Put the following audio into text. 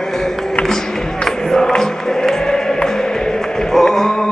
Oh.